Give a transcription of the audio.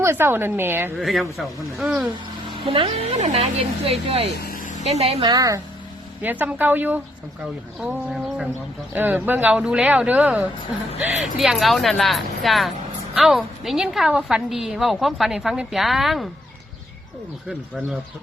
มื้อเช้านั่นแหม เออ ยามมื้อเช้ามันน่ะ มันนะ นะ เย็นช่วยๆ เป็นไดมา เดี๋ยวส่ำเก่าอยู่ ส่ำเก่าอยู่หั่น โอ้ สั่งความ เออ เบิ่งเอาดูแลเอาเด้อ เลี้ยงเอานั่นล่ะจ้า เอ้า ได้ยินข่าวว่าฝันดี เว้าความฝันให้ฟังแหน่เปียง โอ้ เมื่อคืนฝันว่า